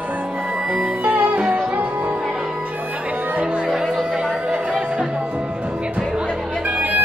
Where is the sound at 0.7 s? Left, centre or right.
Right.